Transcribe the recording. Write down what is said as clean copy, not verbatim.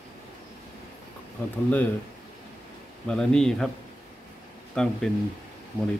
Controller Marani ครับ ตั้งเป็นมอนิ